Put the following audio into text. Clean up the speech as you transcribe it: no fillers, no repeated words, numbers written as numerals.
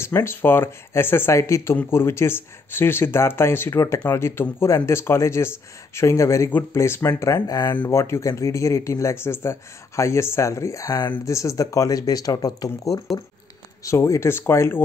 Placements for SSIT Tumkur, which is Sri Siddhartha Institute of Technology Tumkur, and this college is showing a very good placement trend. And what you can read here, 18 lakhs is the highest salary, and this is the college based out of Tumkur. So it is quite